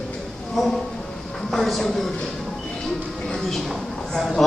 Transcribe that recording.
어? 금방에서 와 계시고.